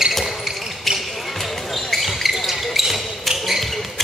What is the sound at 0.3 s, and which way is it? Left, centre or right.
Basketball bounce, centre.